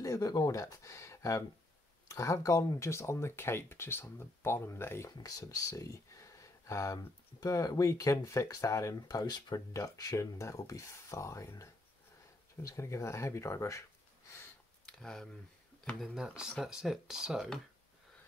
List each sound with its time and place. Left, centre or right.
0.0 s speech: left
5.2 s speech: left
14.9 s speech: centre
16.2 s speech: centre